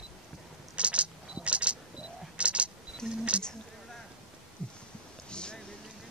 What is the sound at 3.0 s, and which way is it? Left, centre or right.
Speech, centre.